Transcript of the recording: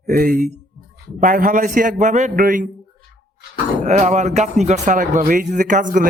এই পায়ে ফালাইছি একভাবে, ড্রয়িং আবার গাঁথনি করছে আর একভাবে। এই যে কাজগুলো।